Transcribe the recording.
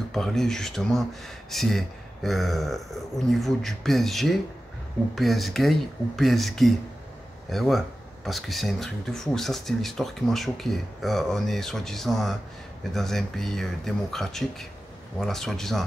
Parler justement, c'est au niveau du PSG ou PSG ou PSG. Eh ouais, parce que c'est un truc de fou. Ça, c'était l'histoire qui m'a choqué. On est soi-disant dans un pays démocratique. Voilà, soi-disant.